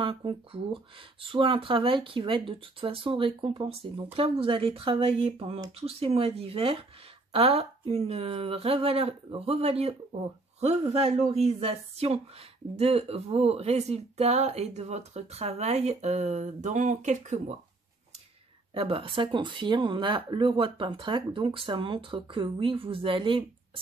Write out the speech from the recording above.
Un concours, soit un travail qui va être de toute façon récompensé. Donc là, vous allez travailler pendant tous ces mois d'hiver à une revalorisation de vos résultats et de votre travail dans quelques mois. Ah bah, ça confirme, on a le roi de Pentacle, donc ça montre que oui, vous allez